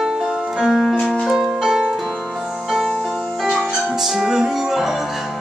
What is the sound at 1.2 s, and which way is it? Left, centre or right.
Music, centre.